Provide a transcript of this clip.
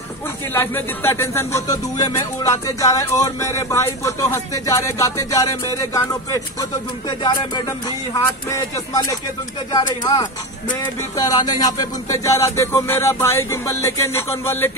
उनकी लाइफ में जितना टेंशन वो तो धुएं में उड़ाते जा रहे, और मेरे भाई वो तो हंसते जा रहे, गाते जा रहे, मेरे गानों पे वो तो झूमते जा रहे। मैडम भी हाथ में चश्मा लेके सुनते जा रही, हाँ मैं भी तराने यहाँ पे बुनते जा रहा। देखो मेरा भाई गिम्बल लेके निकॉन वाले।